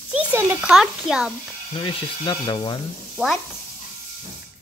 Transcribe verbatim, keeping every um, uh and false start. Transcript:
She's in the car club. No, she's not the one. What?